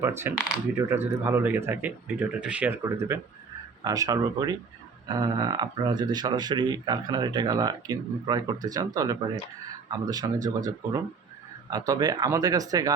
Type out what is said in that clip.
পারছেন, ভিডিওটা যদি ভালো লেগে থাকে ভিডিওটা একটু শেয়ার করে দেবেন। আর সর্বোপরি আপনারা যদি সরাসরি কারখানার এটা গালা ক্রয় করতে চান তাহলে পরে আমাদের সঙ্গে যোগাযোগ করুন। আর তবে আমাদের কাছ থেকে।